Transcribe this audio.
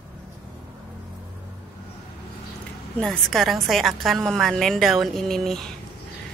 Nah, sekarang saya akan memanen daun ini nih.